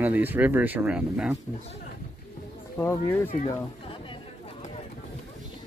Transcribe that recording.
One of these rivers around the mountains. 12 years ago.